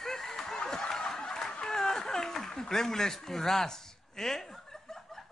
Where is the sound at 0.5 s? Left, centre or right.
Centre.